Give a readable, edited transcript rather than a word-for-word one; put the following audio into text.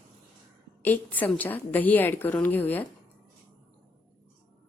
1 चमचा दही ॲड करून घेऊयात.